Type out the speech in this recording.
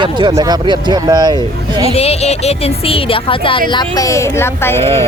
ยนเชิญนะครับ เรียนเชิญได้ นี่เด้เอเจนซี่เดี๋ยวเขาจะรับไป